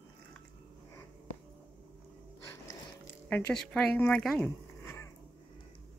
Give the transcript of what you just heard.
I'm just playing my game.